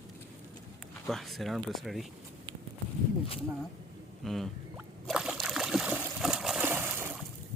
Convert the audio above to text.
பா, சரியான பேசுகிறடி. ம்.